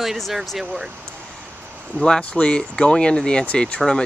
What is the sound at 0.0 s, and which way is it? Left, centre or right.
Speech, centre.